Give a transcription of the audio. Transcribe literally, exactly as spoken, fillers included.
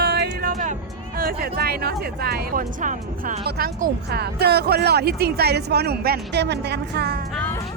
ยเราแบบเออเสียใจเนาะเสียใจ คนฉ่ำค่ะ ทั้งกลุ่มค่ะ เจอคนหล่อที่จริงใจโดยเฉพาะหนุ่มแว่น เจอเหมือนกันค่ะ